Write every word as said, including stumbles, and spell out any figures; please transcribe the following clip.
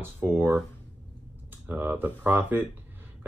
For uh, the profit.